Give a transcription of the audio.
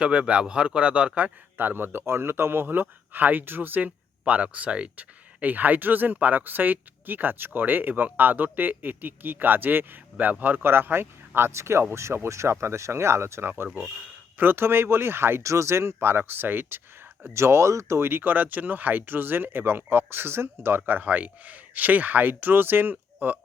হিসাবে ব্যবহার করা দরকার, তার মধ্যে অন্যতম হলো হাইড্রোজেন পারক্সাইড। এই হাইড্রোজেন পারক্সাইড কী কাজ করে এবং আদতে এটি কি কাজে ব্যবহার করা হয়, আজকে অবশ্যই অবশ্যই আপনাদের সঙ্গে আলোচনা করব। প্রথমেই বলি, হাইড্রোজেন পারক্সাইড জল তৈরি করার জন্য হাইড্রোজেন এবং অক্সিজেন দরকার হয়। সেই হাইড্রোজেন